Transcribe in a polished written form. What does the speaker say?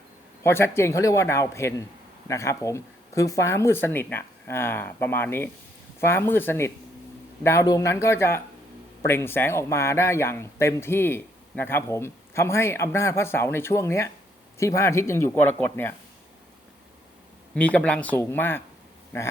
พอชัดเจนเขาเรียกว่าดาวเพ็ญนะครับผมคือฟ้ามืดสนิทอ่ะประมาณนี้ฟ้ามืดสนิท ดาวดวงนั้นก็จะ เปล่งแสงออกมาได้อย่างเต็มที่นะครับผมทำให้อำนาจพระเสาร์ในช่วงนี้ที่พระอาทิตย์ยังอยู่กรกฎเนี่ย มีกำลังสูงมากนะฮะ